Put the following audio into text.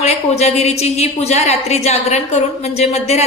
कोजागिरीची ही पूजा रात्री जागरण करून म्हणजे मध्यरात्री.